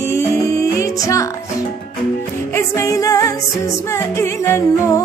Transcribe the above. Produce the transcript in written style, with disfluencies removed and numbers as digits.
Çar. Ezmeyle süzme ile.